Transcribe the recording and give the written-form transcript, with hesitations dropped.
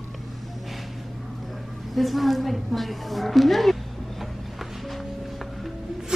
This one looks like my.